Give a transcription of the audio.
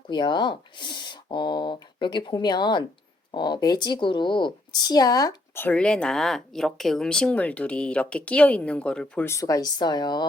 고요. 여기 보면 매직으로 치아, 벌레나 이렇게 음식물들이 이렇게 끼어 있는 거를 볼 수가 있어요.